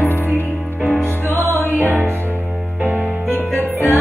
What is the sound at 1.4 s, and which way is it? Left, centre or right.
Music, right.